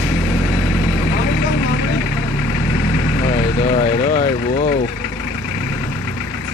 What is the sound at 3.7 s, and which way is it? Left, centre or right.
Vehicle, left.